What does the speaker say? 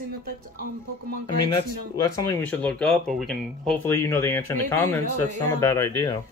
Same effect on Pokemon cards? I mean, that's something we should look up, or we can, hopefully you know the answer in the comments. That's not a bad idea.